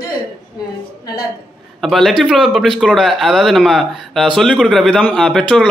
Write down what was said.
நல்லா இருக்கு. அப்போ little flower public ஸ்கூலோட, அதாவது நம்ம சொல்லிக் கொடுக்குற விதம், பெற்றோர்கள்.